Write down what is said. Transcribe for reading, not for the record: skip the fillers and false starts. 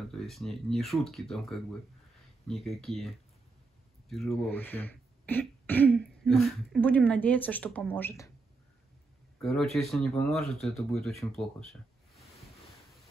То есть не шутки там как бы никакие. Тяжело вообще. Ну, будем надеяться, что поможет. Короче, если не поможет, то это будет очень плохо все.